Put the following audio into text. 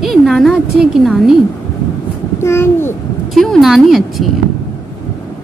ए नाना अच्छे हैं कि नानी? नानी। क्यों नानी अच्छी है?